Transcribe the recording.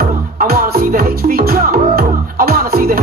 I wanna see the HV jump. I wanna see the